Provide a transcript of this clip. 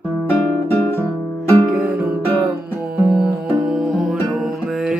Que nunca amó, no merece.